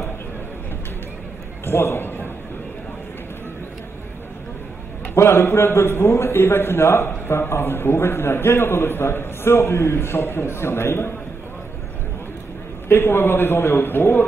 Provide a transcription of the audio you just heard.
3 ans. Voilà le poulain de Bugs Boom et Vakina par Arvico. Vakina gagnante en obstacle, sœur du champion Sirname. Et qu'on va voir désormais au trot.